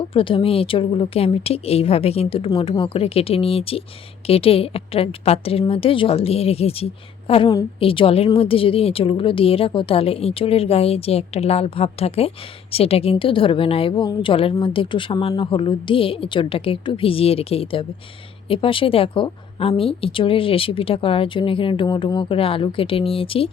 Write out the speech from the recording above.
প্রথমে এঁচোড়গুলোকে আমি ঠিক এইভাবে কিন্তু ডুমো ডুমো করে কেটে নিয়েছি। কেটে একটা পাত্রের মধ্যে জল দিয়ে রেখেছি, কারণ এই জলের মধ্যে যদি এঁচোড়গুলো দিয়ে রাখো তাহলে এঁচোড়ের গায়ে যে একটা লাল ভাব থাকে সেটা কিন্তু ধরবে না। এবং জলের মধ্যে একটু সামান্য হলুদ দিয়ে এঁচোড়টাকে একটু ভিজিয়ে রেখে দিতে হবে। এপাশে দেখো আমি এঁচোড়ের রেসিপিটা করার জন্য এখানে ডুমো ডুমো করে আলু কেটে নিয়েছি।